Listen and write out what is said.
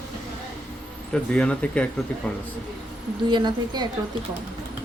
এটা 2 আনা থেকে 1 রতি কম আছে। 2 আনা থেকে 1 রতি কম।